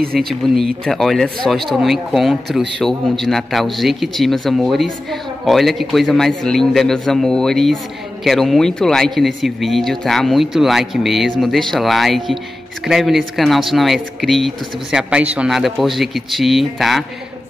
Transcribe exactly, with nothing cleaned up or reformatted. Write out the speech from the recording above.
Gente bonita, olha só, estou no encontro showroom de Natal Jequiti, meus amores. Olha que coisa mais linda, meus amores. Quero muito like nesse vídeo, tá? Muito like mesmo, deixa like, inscreve nesse canal se não é inscrito, se você é apaixonada por Jequiti, tá?